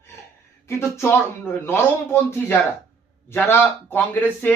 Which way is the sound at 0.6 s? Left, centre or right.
Left.